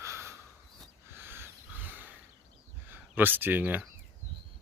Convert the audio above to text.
Растения.